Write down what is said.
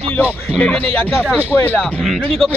Estilo que viene y acá se cuela. Lo único que